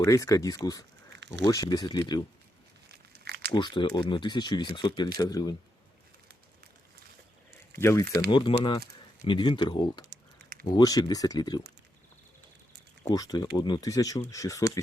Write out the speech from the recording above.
Корейська дискус. Горщик 10 літрів. Коштує 1850 гривень. Ялиця Нордмана Мідвінтер Голд. Горщик 10 літрів. Коштує 1680.